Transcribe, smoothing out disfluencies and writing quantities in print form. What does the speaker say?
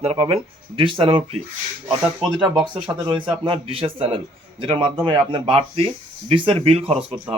আপনারা পাবেন dish channel free. অর্থাৎ প্রতিটা বক্সের সাথে রয়েছে আপনার ডিশের চ্যানেল, যেটার মাধ্যমে আপনার বাড়তি ডিশের বিল খরচ করতে হবে।